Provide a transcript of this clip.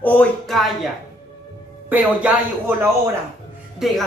Hoy calla, pero ya llegó la hora de ganar.